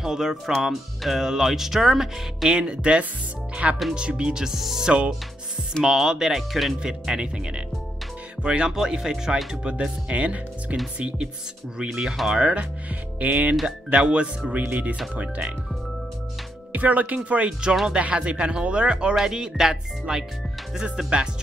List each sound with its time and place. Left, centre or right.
0.0 s speech: centre
6.8 s speech: centre
8.4 s music: right
8.6 s speech: centre
11.8 s speech: centre; by 13.6 s right
13.7 s speech: centre
16.7 s speech: right
17.5 s speech: centre